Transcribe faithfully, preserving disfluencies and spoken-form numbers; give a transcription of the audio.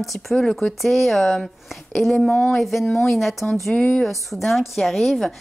Petit peu le côté euh, élément, événement inattendu, euh, soudain qui arrive.